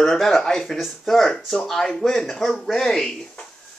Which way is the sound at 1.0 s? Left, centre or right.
Centre.